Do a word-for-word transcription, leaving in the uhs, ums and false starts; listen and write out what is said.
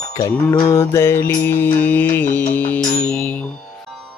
கண்ணுதலி.